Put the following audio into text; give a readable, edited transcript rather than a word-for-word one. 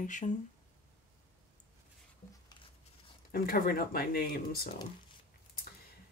I'm covering up my name, so.